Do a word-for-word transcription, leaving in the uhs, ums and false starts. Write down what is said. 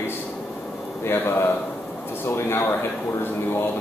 They have a facility now, our headquarters in New Albany.